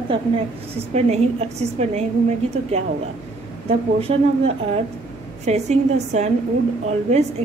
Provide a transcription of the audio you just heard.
अपने एक्सिस पर नहीं घूमेगी तो क्या होगा? The portion of the earth facing the sun would always.